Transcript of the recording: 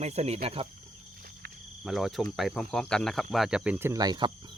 ไม่สนิทนะครับ มารอชมไปพร้อม ๆ กันนะครับ ว่าจะเป็นเช่นไรครับ